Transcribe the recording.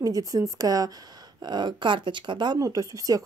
Медицинская карточка, да, ну, то есть у всех.